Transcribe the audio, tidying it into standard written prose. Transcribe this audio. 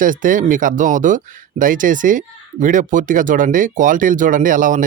చేస్తే మీకు అర్థం అవ్వదు. దయచేసి వీడియో పూర్తిగా చూడండి. క్వాలిటీలు చూడండి ఎలా ఉన్నాయి.